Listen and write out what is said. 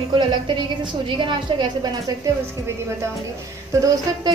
बिल्कुल अलग तरीके से सूजी का नाश्ता कैसे बना सकते हैं उसकी विधि बताऊंगी। तो दोस्तों, अब तक।